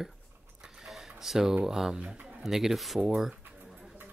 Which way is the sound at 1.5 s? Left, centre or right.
Centre.